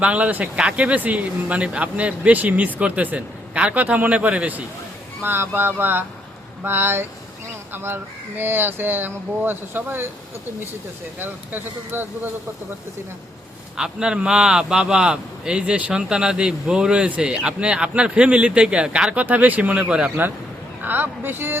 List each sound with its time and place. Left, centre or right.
0.0 s speech: centre
11.2 s speech: right
13.7 s speech: centre
20.8 s speech: right